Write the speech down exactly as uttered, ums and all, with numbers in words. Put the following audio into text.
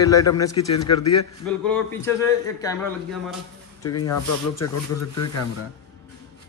Light हमने इसकी change कर दी है। बिल्कुल, और पीछे से एक कैमरा लग गया हमारा। ठीक है, यहाँ पे आप लोग चेकआउट कर सकते हो, कैमरा है।